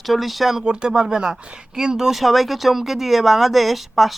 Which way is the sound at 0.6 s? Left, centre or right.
Centre.